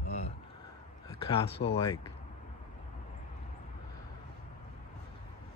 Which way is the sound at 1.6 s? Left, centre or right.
Left.